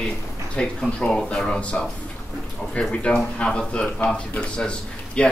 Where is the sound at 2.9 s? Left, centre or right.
Centre.